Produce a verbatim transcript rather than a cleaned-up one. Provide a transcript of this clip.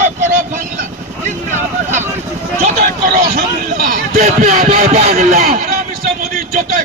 করো বাংলা, যতই করো হামলা, জিতবে আবার বাংলা। অমিত শাহ মোদী যতই।